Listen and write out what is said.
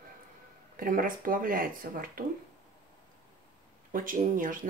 Прям расплавляется во рту. Очень нежно.